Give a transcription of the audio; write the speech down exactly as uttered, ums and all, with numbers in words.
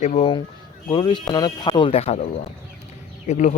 এবং গরুর স্তন অনেক ফাটল দেখা দেওয়া, এগুলো।